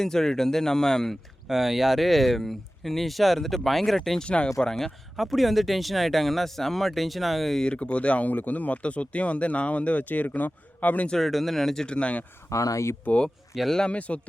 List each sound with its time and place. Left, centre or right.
0.0 s speech: centre
1.5 s speech: centre
4.2 s speech: left
4.8 s speech: centre
7.6 s speech: left
11.2 s speech: centre
11.9 s speech: left
13.1 s speech: left